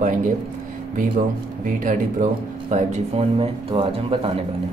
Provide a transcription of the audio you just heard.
पाएंगे Vivo V30 Pro 5G phone में, तो आज हम बताने वाले हैं।